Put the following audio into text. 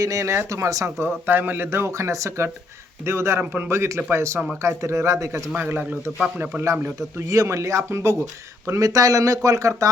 नाही नाही, तुम्हाला सांगतो, ताई म्हणले दवाखान्यात सकट देवदाराम पण बघितलं पाहिजे सोमा, काहीतरी राधिकाचं मागं लागलं होतं, पापण्या पण लांबल्या होत्या, तू ये म्हणले, आपण बघू. पण मी ताईला न कॉल करता.